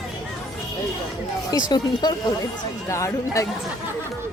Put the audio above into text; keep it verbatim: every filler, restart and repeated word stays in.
কি সুন্দর করেছে, দারুণ লাগছে।